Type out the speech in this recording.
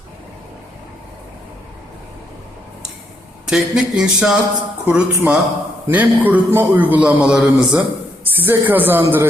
Teknik inşaat kurutma, nem kurutma uygulamalarımızın size kazandıracağı.